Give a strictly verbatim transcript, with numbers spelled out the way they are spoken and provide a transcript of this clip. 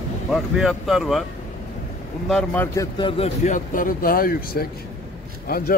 Bakliyatlar var. Bunlar marketlerde fiyatları daha yüksek. Ancak